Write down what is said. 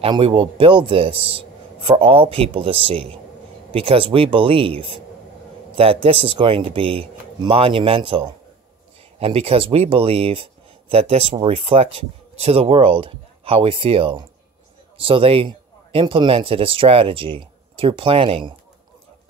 And we will build this for all people to see, because we believe that this is going to be monumental, and because we believe that this will reflect to the world how we feel. So they implemented a strategy through planning.